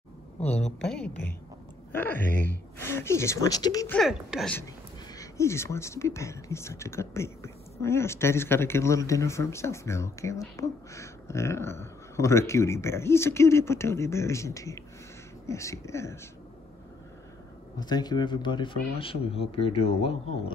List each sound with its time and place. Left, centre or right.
0.7 s speech: centre
4.0 s speech: centre
5.1 s speech: centre
17.7 s speech: centre